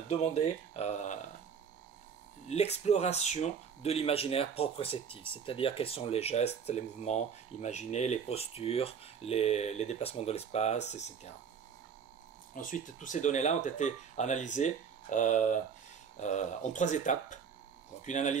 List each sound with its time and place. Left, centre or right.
0.1 s speech: left
2.4 s speech: left
12.5 s speech: left